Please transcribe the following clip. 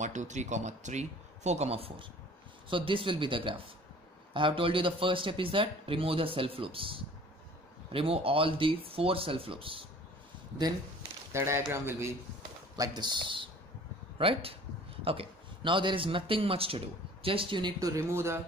2, 3, 3, 4, 4. So this will be the graph. I have told you the first step is that remove the self loops. Remove all the 4 self loops. Then the diagram will be like this, right? Okay, now there is nothing much to do. Just you need to remove the